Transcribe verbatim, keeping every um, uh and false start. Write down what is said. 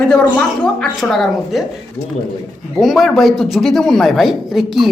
নিতে পারো মাত্র আটশো টাকার মধ্যে। বোম্বাই ভাই। বোম্বাইয়ের ভাই তো জুটি তেমন নাই ভাই, এটা কি?